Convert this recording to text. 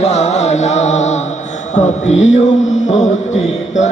ওয়ালা, পাপী উম্মতি।